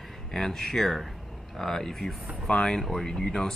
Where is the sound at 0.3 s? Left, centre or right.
Centre.